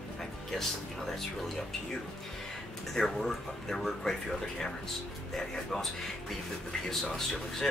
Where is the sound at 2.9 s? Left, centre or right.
Centre.